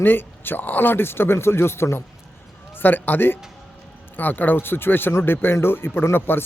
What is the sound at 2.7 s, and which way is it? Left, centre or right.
Speech, left.